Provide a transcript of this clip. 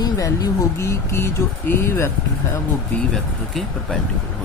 Value होगी कि जो ए वेक्टर है वो बी वेक्टर के परपेंडिकुलर।